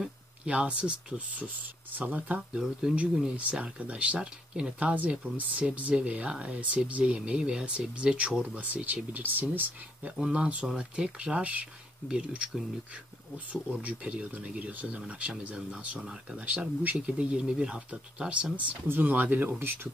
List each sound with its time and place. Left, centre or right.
0.5 s speech: centre
2.5 s speech: centre
3.3 s speech: centre
10.3 s speech: centre
13.8 s speech: right
16.3 s speech: right
18.9 s speech: right